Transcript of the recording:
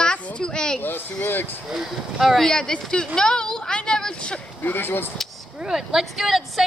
Last two eggs. Last two eggs. All right. Yeah, this two. No, I never. Do these ones. Screw it. Let's do it at the same.